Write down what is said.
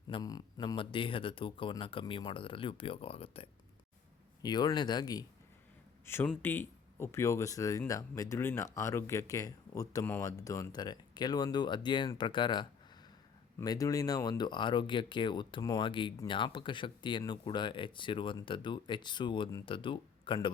ನಮ್ಮ ದೇಹದ ತೂಕವನ್ನು ಕಮ್ಮಿ ಮಾಡೋದರಲ್ಲಿ ಉಪಯೋಗವಾಗುತ್ತೆ. ಏಳನೇದಾಗಿ, ಶುಂಠಿ ಉಪಯೋಗಿಸೋದ್ರಿಂದ ಮೆದುಳಿನ ಆರೋಗ್ಯಕ್ಕೆ ಉತ್ತಮವಾದದ್ದು ಅಂತಾರೆ. ಕೆಲವೊಂದು ಅಧ್ಯಯನದ ಪ್ರಕಾರ ಮೆದುಳಿನ ಒಂದು ಆರೋಗ್ಯಕ್ಕೆ ಉತ್ತಮವಾಗಿ ಜ್ಞಾಪಕ ಶಕ್ತಿಯನ್ನು ಕೂಡ ಹೆಚ್ಚಿಸುವಂಥದ್ದು ಕಂಡು.